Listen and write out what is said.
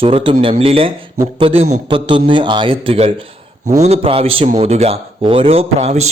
സൂറത്തുൻ നംലിലെ 30, 31 ആയത്തുകൾ 3 പ്രാവശ്യം ഓതുക. ഓരോ പ്രാവശ്യം.